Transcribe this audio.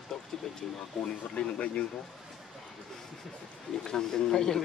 មកគូនេះរត់លេងនឹងបែកញើសទៅ។ និយាយខ្លាំងចឹងខ្ញុំ។